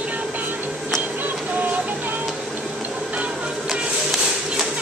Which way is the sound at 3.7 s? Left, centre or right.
Centre.